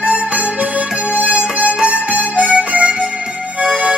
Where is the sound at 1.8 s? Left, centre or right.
Right.